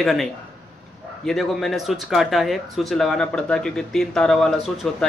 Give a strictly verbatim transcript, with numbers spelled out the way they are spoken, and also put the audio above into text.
नहीं। ये देखो मैंने स्विच काटा है, स्विच लगाना पड़ता है क्योंकि तीन तारा वाला स्विच होता है।